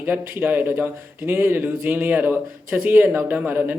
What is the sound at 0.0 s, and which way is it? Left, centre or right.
A man's voice, right.